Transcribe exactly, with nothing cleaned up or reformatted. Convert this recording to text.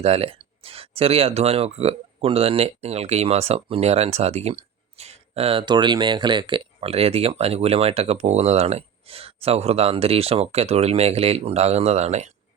ചെയ്താൽ ചെറിയ അധ്വാനമൊക്കെ കൊണ്ട് തന്നെ നിങ്ങൾക്ക് ഈ മാസം മുന്നേറാൻ സാധിക്കും. തൊഴിൽ മേഖലയൊക്കെ വളരെയധികം അനുകൂലമായിട്ടൊക്കെ പോകുന്നതാണ്. സൗഹൃദ അന്തരീക്ഷമൊക്കെ തൊഴിൽ മേഖലയിൽ ഉണ്ടാകുന്നതാണ്.